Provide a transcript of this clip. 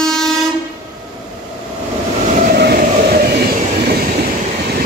(no speech)